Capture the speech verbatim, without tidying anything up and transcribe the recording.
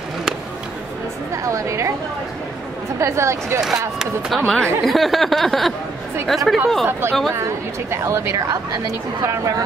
This is the elevator. Sometimes I like to do it fast because it's Oh my. So That's pretty cool. Up like Oh, that. You take the elevator up and then you can put on whatever.